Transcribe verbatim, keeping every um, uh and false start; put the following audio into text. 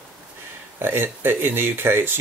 Uh, in, in the U K it's